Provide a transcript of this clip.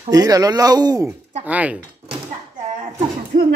Ý là nó lâu. Ai? Chặt thương.